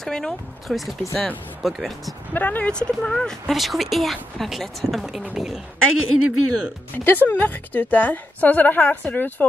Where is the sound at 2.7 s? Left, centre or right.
Centre.